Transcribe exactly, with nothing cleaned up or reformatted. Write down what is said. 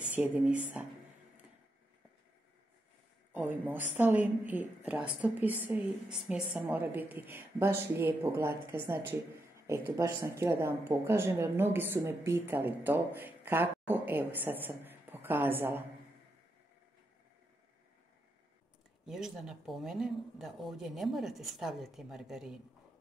Sjedini sa ovim ostalim i rastopi se i smjesa mora biti baš lijepo glatka. Znači, eto, baš sam htjela da vam pokažem jer mnogi su me pitali to kako, evo sad sam pokazala. Još da napomenem da ovdje ne morate stavljati margarin.